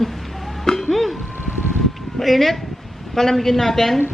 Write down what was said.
Mainit. Palamigin natin.